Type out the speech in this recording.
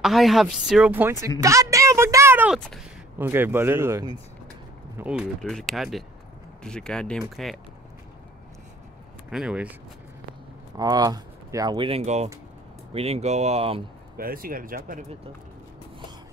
I have 0 points in goddamn McDonald's. Okay, but it is. Oh, there's a cat there. There's a goddamn cat. Anyways, yeah, we didn't go. But at least you got a job out of it though.